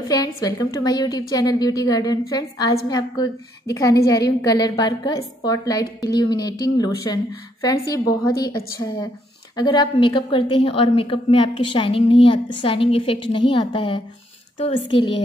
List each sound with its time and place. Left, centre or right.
0.1 s a woman's voice: centre
9.6 s a woman's voice: centre